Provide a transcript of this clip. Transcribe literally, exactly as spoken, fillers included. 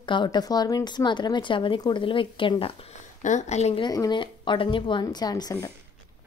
കേട്ടോ. Four minutes മാത്രം വെച്ചാൽ മതി, കൂടുതൽ വെക്കണ്ട, അല്ലെങ്കിൽ ഇങ്ങനെ ഉടഞ്ഞു പോകാൻ ചാൻസ് ഉണ്ട്.